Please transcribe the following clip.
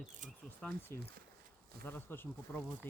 Про цю станцію. А зараз хочемо попробувати.